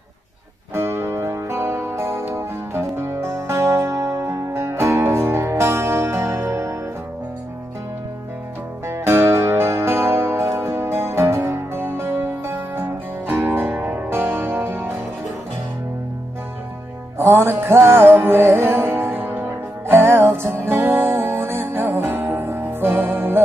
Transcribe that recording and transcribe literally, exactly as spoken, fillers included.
On a cobweb afternoon in a room full.